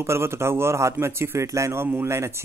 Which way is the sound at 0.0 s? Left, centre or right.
Right.